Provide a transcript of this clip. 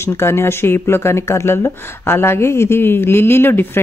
కానీ ఆ షేప్లో కానీ కలర్లో. అలాగే ఇది లిల్లీలో డిఫరెంట్.